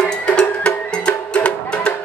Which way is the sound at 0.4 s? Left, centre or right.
Centre.